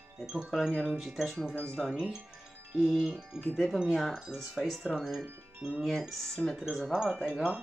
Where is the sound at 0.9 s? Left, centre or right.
Centre.